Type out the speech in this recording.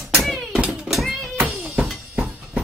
3, 3.